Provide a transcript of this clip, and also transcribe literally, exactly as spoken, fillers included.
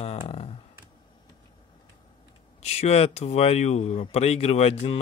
Чё я творю? Проигрываю один.